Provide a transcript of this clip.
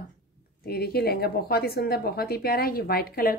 तो ये देखिए लहंगा बहुत ही सुंदर, बहुत ही प्यारा है। ये व्हाइट कलर।